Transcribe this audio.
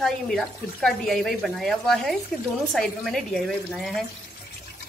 ये मेरा खुद का DIY बनाया हुआ है। इसके दोनों साइड में मैंने DIY बनाया है।